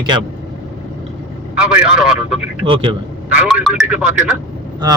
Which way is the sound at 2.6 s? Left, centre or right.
Right.